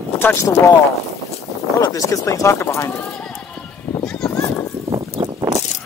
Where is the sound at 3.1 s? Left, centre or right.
Centre.